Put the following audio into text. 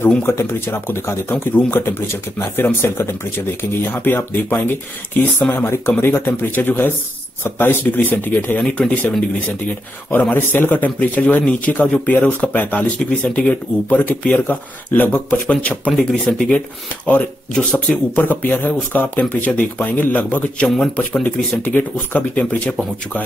Room का temperature आपको दिखा देता हूं कि रूम का टेम्परेचर कितना है, फिर हम सेल का टेम्परेचर देखेंगे। यहाँ पे आप देख पाएंगे कि इस समय हमारे कमरे का टेम्परेचर जो है 27 डिग्री सेंटीग्रेड है, यानी 27 डिग्री सेंटीग्रेड। और हमारे सेल का टेम्परेचर जो है, नीचे का जो पेयर है उसका 45 डिग्री सेंटीग्रेड, ऊपर के पेयर का लगभग 55-56 डिग्री सेंटीग्रेड, और जो सबसे ऊपर का पेयर है उसका आप टेम्परेचर देख पाएंगे लगभग 54-55 डिग्री सेंटीग्रेड, उसका भी टेम्परेचर पहुंच चुका है।